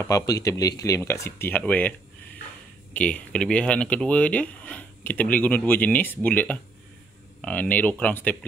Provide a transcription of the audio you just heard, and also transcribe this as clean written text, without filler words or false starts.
Apa-apa kita boleh claim kat City Hardware. Okey, kelebihan kedua dia, kita boleh guna dua jenis bullet lah. Narrow crown stapler.